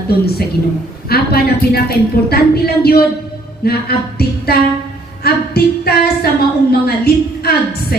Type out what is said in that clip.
Sa Ginoo. Apan ang pinakaimportante lang gyud nga abtik ta sa maong mga litag sa